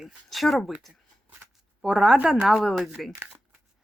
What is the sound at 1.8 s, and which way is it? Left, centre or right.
Speech, centre.